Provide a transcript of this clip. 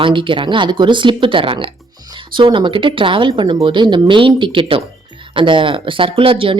வாங்கிக்கிறாங்க. அதுக்கு ஒரு ஸ்லிப்பு தர்றாங்க. ஸோ நம்மக்கிட்ட ட்ராவல் பண்ணும்போது இந்த மெயின் டிக்கெட்டும் அந்த சர்க்குலர் ஜேர்னி.